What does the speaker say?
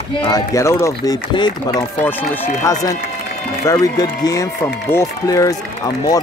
Get out of the pig, but unfortunately she hasn't. Very good game from both players. And more.